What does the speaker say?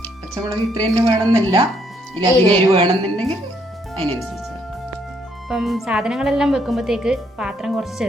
പച്ചമുളക് ഇത്രയും തന്നെ വേണമെന്നില്ല, ഇതിലധികം എരിവ് വേണമെന്നുണ്ടെങ്കിൽ അതിനനുസരിച്ച്. അപ്പം സാധനങ്ങളെല്ലാം വെക്കുമ്പോഴത്തേക്ക് പാത്രം കുറച്ച്.